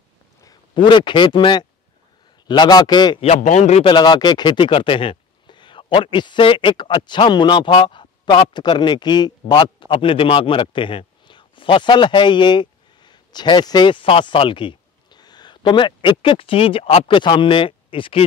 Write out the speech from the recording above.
पूरे खेत में लगा के या बाउंड्री पे लगा के खेती करते हैं और इससे एक अच्छा मुनाफा प्राप्त करने की बात अपने दिमाग में रखते हैं। फसल है ये 6 से 7 साल की। तो मैं एक एक चीज आपके सामने इसकी।